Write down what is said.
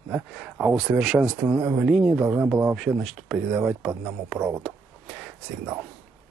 Да? А усовершенствованная линия должна была вообще, значит, передавать по одному проводу сигнал.